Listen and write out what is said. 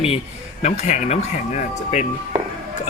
มีน้ำแข็งน้ำแข็งอ่ะจะเป็น